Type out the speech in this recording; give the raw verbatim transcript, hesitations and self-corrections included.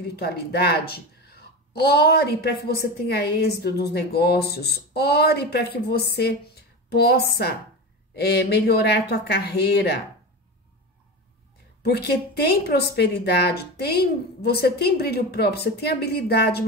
Espiritualidade. Ore para que você tenha êxito nos negócios. Ore para que você possa é, melhorar tua carreira. Porque tem prosperidade, tem, você tem brilho próprio, você tem habilidade.